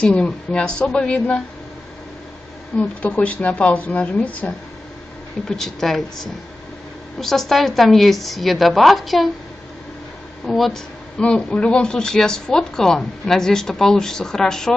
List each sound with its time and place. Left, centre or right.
0.0 s speech: centre
2.8 s speech: centre
5.5 s a woman's voice: centre
7.2 s a woman's voice: centre
10.4 s a woman's voice: centre
11.1 s speech: centre